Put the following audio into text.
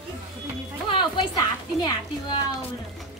Wow, पैसा हात्ती नै हात्ती, वाउ।